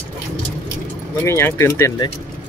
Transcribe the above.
บ่มีหยังตื่นเต้นเลย